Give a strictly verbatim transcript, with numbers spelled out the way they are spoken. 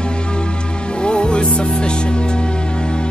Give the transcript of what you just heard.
Oh, is sufficient.